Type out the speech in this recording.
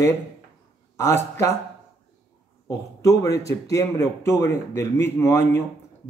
Hasta octubre, septiembre, octubre del mismo año.